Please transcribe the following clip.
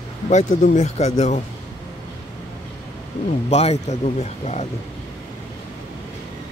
Baita do Mercadão. Um baita do mercado.